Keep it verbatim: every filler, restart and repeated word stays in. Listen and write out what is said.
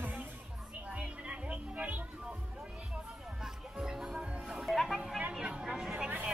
中に入っている黒酢石。